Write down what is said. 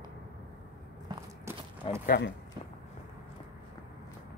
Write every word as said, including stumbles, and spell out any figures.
I'm coming.